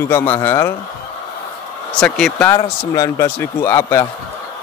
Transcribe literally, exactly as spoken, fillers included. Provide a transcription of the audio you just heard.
Juga mahal, sekitar sembilan belas ribu up ya.